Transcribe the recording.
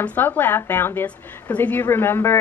I'm so glad I found this because if you remember